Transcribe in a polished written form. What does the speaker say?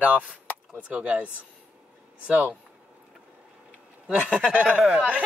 Off. Let's go, guys. So.